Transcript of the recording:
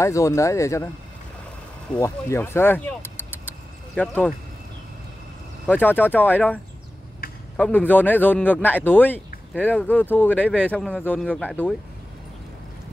Đấy, dồn đấy để cho nó. Ủa, nhiều thế. Chất thôi. Thôi cho ấy thôi. Không, đừng dồn đấy, dồn ngược lại túi. Thế là cứ thu cái đấy về xong rồi dồn ngược lại túi.